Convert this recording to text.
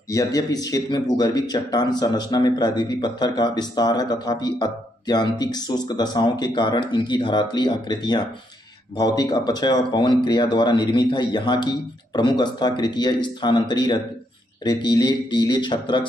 यद्यपि इस क्षेत्र में भूगर्भिक चट्टान संरचना में प्रायद्वीपीय पत्थर का विस्तार है, तथापि अत्यंतिक शुष्क दशाओं के कारण इनकी धरातलीय आकृतियां भौतिक अपक्षय और पवन क्रिया द्वारा निर्मित है। यहाँ की प्रमुख स्थलाकृतियाँ स्थानांतरित रेतीले टीले, छत्रक,